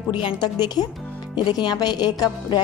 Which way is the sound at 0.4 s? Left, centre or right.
Left.